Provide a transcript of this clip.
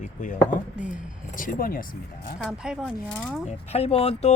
있고요. 네. 7번이었습니다. 다음 8번이요. 네, 8번 또.